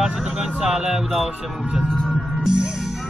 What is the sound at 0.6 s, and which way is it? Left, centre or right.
Speech, centre.